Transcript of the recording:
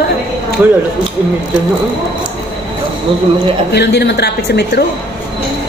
Wala, 2:30 na. Okay lang din naman traffic sa metro.